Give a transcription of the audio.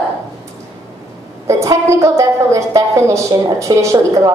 The technical definition of traditional ecological